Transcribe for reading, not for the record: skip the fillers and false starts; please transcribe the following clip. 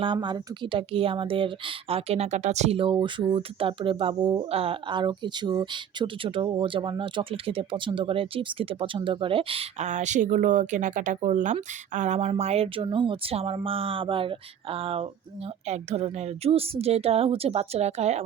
আর টুকিটাকি আমাদের কেনাকাটা ছিল, ওষুধ, তারপরে বাবু আরও কিছু ছোট ছোট, ও যেমন চকলেট খেতে পছন্দ করে, চিপস খেতে পছন্দ করে, সেগুলো কেনাকাটা করলাম। আর আমার মায়ের জন্য হচ্ছে, আমার মা আবার এক ধরনের জুস যেটা হচ্ছে বাচ্চারা খায়।